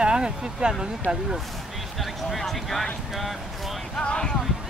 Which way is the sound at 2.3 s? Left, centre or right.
Centre.